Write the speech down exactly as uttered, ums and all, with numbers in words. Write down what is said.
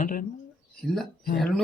ಇಲ್ಲ, ಎರಡು.